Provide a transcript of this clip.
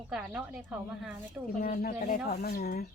อกาสเนาะได้เข้ามาหาแม่ตู้ ทีมงานเนาะก็ได้เข้ามาหา